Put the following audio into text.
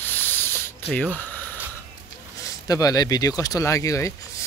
त्यही हो, तपाईँहरूलाई भिडियो कस्तो लाग्यो है?